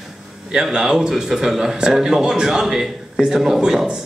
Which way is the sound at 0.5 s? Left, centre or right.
Centre.